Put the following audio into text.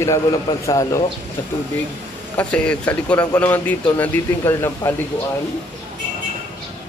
Ginagawa ng pansalo sa tubig. Kasi sa likuran ko naman dito, nandito yung kanilang paliguan.